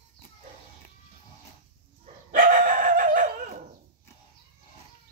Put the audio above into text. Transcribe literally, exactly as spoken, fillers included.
(no speech)